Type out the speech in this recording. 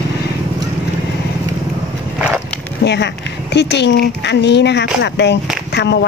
เนี่ยค่ะที่จริงอันนี้นะคะกุหลาบแดงทำเอาไว้